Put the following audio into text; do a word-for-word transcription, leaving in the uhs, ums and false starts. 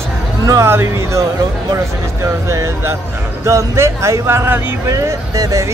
No ha vivido los moros y cristianos de Elda, donde hay barra libre de bebidas.